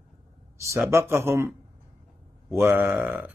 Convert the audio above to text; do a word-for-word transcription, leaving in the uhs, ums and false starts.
سبقهم. و.